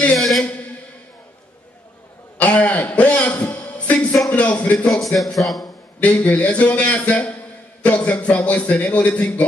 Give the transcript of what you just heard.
Clearly. Alright, what? Sing something now for the thugs them from Negril. You see what I say? Thugs them from Western, you know the thing go.